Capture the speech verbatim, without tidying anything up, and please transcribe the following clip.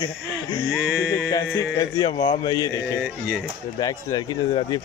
ये कैसी कैसी अवाम है, ये देखें। ये बैक से लड़की नजर आती है।